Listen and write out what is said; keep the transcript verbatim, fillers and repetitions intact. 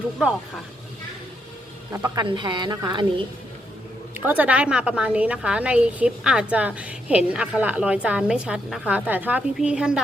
ทุกดอกค่ะ รับประกันแท้นะคะ อันนี้ ก็จะได้มาประมาณนี้นะคะ ในคลิปอาจจะเห็นอักขระรอยจานไม่ชัดนะคะ แต่ถ้าพี่ๆท่านใด